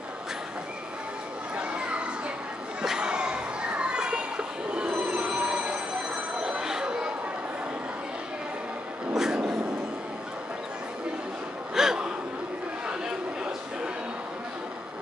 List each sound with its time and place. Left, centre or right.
1.6 s children playing: right
9.1 s a sound: centre
11.7 s gasp: centre